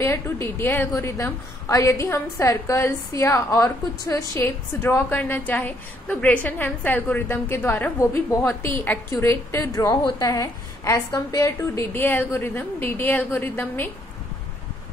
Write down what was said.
To DDA algorithm. और यदि हम सर्कल्स या और कुछ शेप्स ड्रॉ करना चाहें तो ब्रेसनहैम्स एल्गोरिदम के द्वारा वो भी बहुत ही एक्यूरेट ड्रॉ होता है as compare to DDA algorithm. DDA algorithm में।